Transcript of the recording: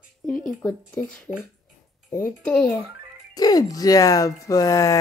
Maybe you go this way. Right there. Good job, bud.